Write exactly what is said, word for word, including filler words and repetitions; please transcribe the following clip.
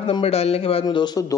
Number डालने के बाद में दोस्तों दो।